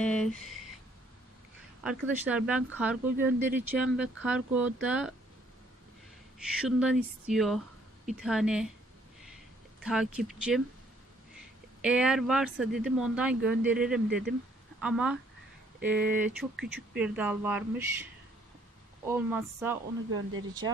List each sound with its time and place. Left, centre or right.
0.0 s speech: centre
1.8 s speech: centre
6.4 s speech: centre
9.8 s speech: centre
11.8 s speech: centre
19.0 s a woman's voice: centre
20.1 s speech: right